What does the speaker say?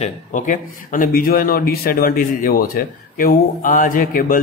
છે, ઓકે. અને બીજો એનો ડિસએડવાન્ટેજ એવો છે કે હું આ જે કેબલ